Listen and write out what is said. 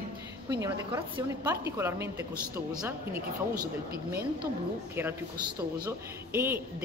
Quindi è una decorazione particolarmente costosa, quindi che fa uso del pigmento blu, che era il più costoso, e